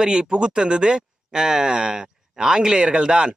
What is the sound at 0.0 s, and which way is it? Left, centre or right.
Speech, right.